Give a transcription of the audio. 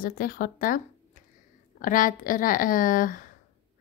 যাতে করতা রাত।